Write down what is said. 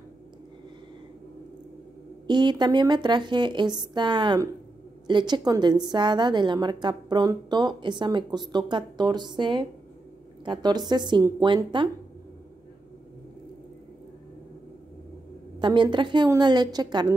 Y también me traje esta leche condensada de la marca Pronto. Esa me costó 14.50. También traje una leche